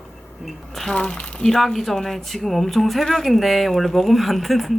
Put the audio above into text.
자, 일하기 전에 지금 엄청 새벽인데 원래 먹으면 안 되는데.